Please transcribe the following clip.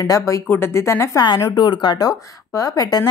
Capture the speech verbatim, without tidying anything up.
അപ്പോൾ ഈ കൂട്ടത്തിൽ തന്നെ ഫാൻ ഇട്ട് കൊടുക്കാം കേട്ടോ. അപ്പോൾ പെട്ടെന്ന്.